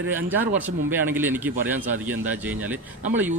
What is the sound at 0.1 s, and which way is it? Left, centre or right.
Speech, centre.